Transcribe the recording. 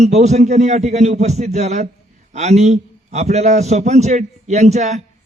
बहुसंख्येने या ठिकाणी उपस्थित झालात आणि आपल्याला सोपान शेठ यांच्या.